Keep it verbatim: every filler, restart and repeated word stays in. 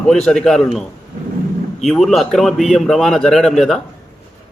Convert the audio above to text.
Police అధికారులను, ఈ ఊర్లో అక్రమ బియ్యం రవాణా జరగడం లేదా?